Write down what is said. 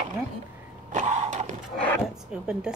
Let's open this.